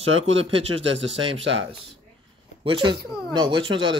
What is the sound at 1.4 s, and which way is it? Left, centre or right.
Speech, right.